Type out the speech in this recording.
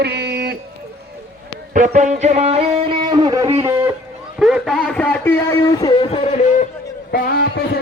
प्रपंच मायेने उडविले, पोटासाठी आयुष्य सरले, पाप.